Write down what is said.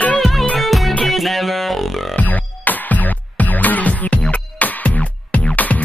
Work is never over.